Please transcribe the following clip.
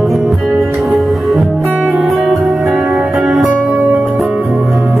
(no speech)